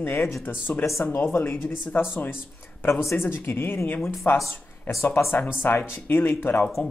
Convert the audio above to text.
Inéditas sobre essa nova lei de licitações. Para vocês adquirirem é muito fácil. É só passar no site eleitoral com.